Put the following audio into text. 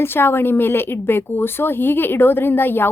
ಮೇಲ್ಛಾವಣಿ ಮೇಲೆ ಇಡಬೇಕು. ಸೊ ಹೀಗೆ ಇಡೋದ್ರಿಂದ.